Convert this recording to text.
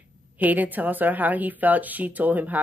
Hayden tells her how he felt. She told him how